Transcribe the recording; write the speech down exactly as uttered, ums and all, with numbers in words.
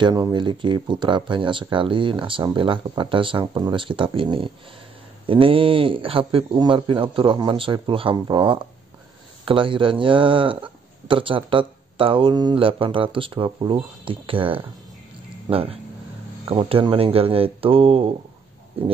Memiliki putra banyak sekali. Nah, sampailah kepada sang penulis kitab ini. Ini Habib Umar bin Abdurrahman Sohibul Hamra, kelahirannya tercatat tahun delapan ratus dua puluh tiga. Nah, kemudian meninggalnya itu ini.